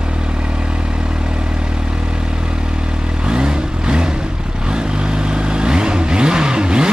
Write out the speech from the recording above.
(no speech)